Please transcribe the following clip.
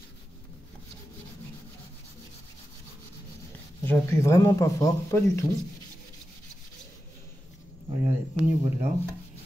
J'appuie vraiment pas fort, pas du tout. Regardez, au niveau de là.